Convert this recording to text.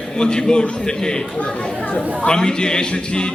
মুজিবর থেকে আমি যে এসেছি।